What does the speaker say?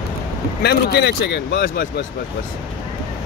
Ma'am रुकिए ना एक सेकेंड, बस बस बस बस बस।